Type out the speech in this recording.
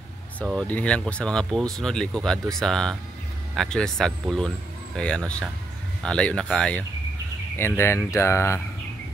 So dinhi lang ko sa mga pools, no, dili ko kaadto sa actually Sagpulon kay ano siya, layo na kaayo. And then